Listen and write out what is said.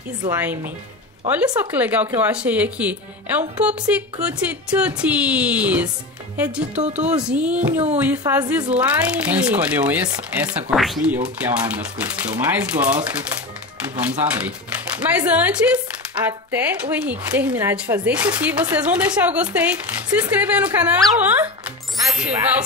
Slime. Olha só que legal que eu achei aqui. É um Pupsi Cutie Tuties. É de totozinho e faz slime. Quem escolheu essa cor fui eu, que é uma das cores que eu mais gosto. E vamos abrir. Mas antes, até o Henrique terminar de fazer isso aqui, vocês vão deixar o gostei, se inscrever no canal, hã? Ativar o